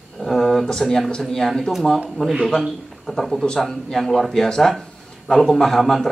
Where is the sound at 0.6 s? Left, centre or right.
Centre.